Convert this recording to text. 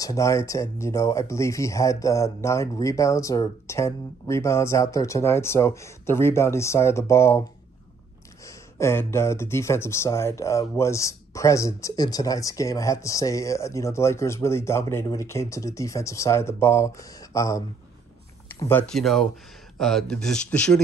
Tonight. And, you know, I believe he had 9 rebounds or 10 rebounds out there tonight. So the rebounding side of the ball and the defensive side was present in tonight's game. I have to say, you know, the Lakers really dominated when it came to the defensive side of the ball. But, you know, the shooting